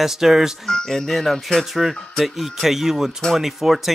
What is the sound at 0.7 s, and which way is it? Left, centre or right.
Speech, centre.